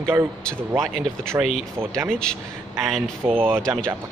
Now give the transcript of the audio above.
Go to the right end of the tree for damage and for damage application.